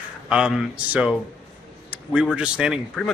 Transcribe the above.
So we were just standing pretty much.